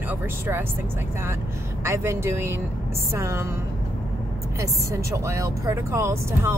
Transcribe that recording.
Overstress, things like that. I've been doing some essential oil protocols to help.